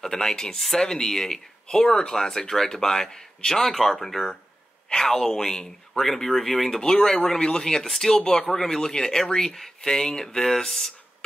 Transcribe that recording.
of the 1978 horror classic directed by John Carpenter, Halloween. We're going to be reviewing the Blu-ray, we're going to be looking at the Steelbook, we're going to be looking at everything this